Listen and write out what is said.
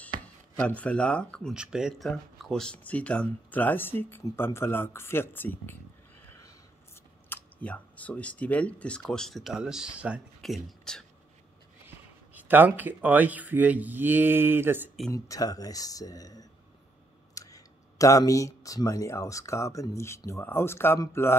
Beim Verlag und später kosten sie dann 30 und beim Verlag 40. Ja, so ist die Welt, es kostet alles sein Geld. Ich danke euch für jedes Interesse, damit meine Ausgaben nicht nur Ausgaben bleiben.